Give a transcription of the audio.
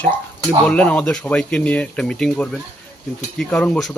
উনি বললেন আমাদের সবাইকে নিয়ে একটা মিটিং করবেন, কিন্তু কী কারণবশত।